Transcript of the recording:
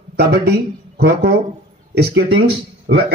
Kabaddi, kho kho, skatings व।